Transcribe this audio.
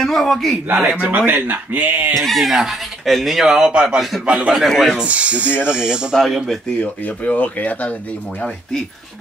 De nuevo aquí. La leche materna. Mierda. El niño vamos para el lugar de juego. Yo estoy viendo que esto estaba bien vestido. Y yo veo que ella está vestida. Yo me voy a vestir.